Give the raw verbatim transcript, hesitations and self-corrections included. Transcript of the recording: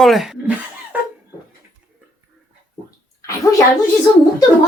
빨리. 아이고, 얄궂이서 묵도.